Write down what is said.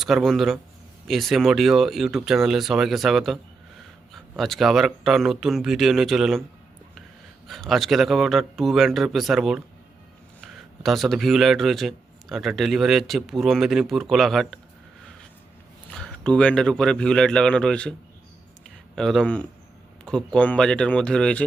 নমস্কার বন্ধুরা, SM audio YouTube চ্যানেলে সবাইকে স্বাগত। আজকে আবার একটা নতুন ভিডিও নিয়ে চলে এলাম। আজকে দেখাবো একটা 2 ব্যান্ডের প্রেসার বোর্ড, তার সাথে ভিউ লাইট রয়েছে। একটা ডেলিভারি হচ্ছে পূর্ব মেদিনীপুর কোলাঘাট। 2 ব্যান্ডের উপরে ভিউ লাইট লাগানো রয়েছে, একদম খুব কম বাজেটের মধ্যে রয়েছে।